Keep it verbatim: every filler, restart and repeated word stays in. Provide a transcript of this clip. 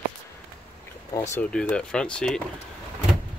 Also do that front seat.